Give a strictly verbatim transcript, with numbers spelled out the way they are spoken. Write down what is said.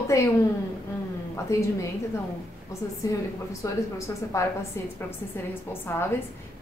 Tem um, um atendimento, então você se reúne com professores, o professor separa pacientes para vocês serem responsáveis.